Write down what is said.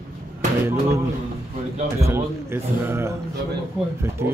هاي لون אצל הפתיל.